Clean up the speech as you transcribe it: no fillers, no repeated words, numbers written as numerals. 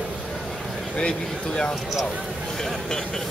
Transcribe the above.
Baby Italiaans blauw.